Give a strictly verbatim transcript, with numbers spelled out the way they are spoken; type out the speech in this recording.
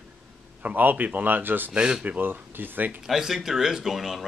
From all people, not just Native people. Do you think? I think there is going on.